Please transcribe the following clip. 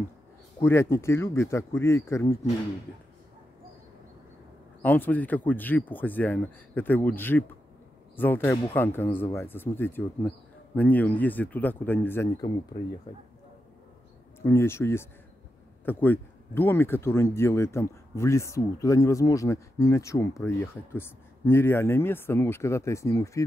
Курятники любит, а курей кормить не любит. А он, смотрите, какой джип у хозяина. Это его джип, «Золотая буханка» называется. Смотрите, вот на ней он ездит туда, куда нельзя никому проехать. У нее еще есть такой домик, который он делает там в лесу. Туда невозможно ни на чем проехать. То есть нереальное место. Ну уж когда-то я сниму фильм.